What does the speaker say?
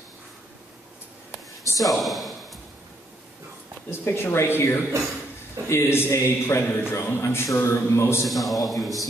So, this picture right here is a Predator drone. I'm sure most, if not all of you, have seen.